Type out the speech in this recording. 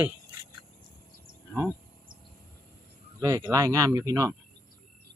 เอาเลยก็ไล่งามอยู่พี่น้อง